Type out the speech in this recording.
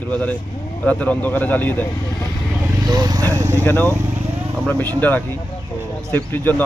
বাজারে রাতের অন্ধকারে জ্বালিয়ে দেয়। তো এখানেও আমরা মেশিনটা রাখি, তো সেফটির জন্য।